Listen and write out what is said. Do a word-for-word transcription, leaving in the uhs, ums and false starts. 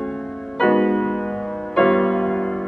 (no speech)